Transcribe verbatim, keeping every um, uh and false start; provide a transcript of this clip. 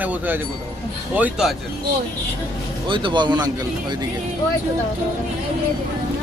বসে আছে কোথাও, ওই তো আছে, ওই তো বর্মন আঙ্কেল ওইদিকে। ওই তো, দাঁড়াও, দাঁড়াও, দাঁড়াও। এই যে, এই যে।